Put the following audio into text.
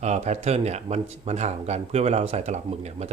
pattern เนี่ยมันห่างกันเพื่อเวลาเราใส่ตลับหมึกเนี่ยมันจะ